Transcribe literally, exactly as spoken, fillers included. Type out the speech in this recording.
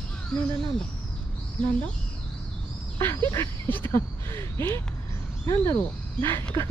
なんだなんだなんだ、あ、びっくりした。え、なんだろう、誰か。